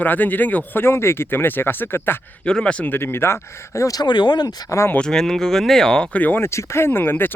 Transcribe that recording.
라든지 이런 게 혼용되어 있기 때문에 제가 섞었다, 이런 말씀드립니다. 요 참고로 요거는 아마 모종했는 것 같네요. 그리고 요거는 직파했는 건데.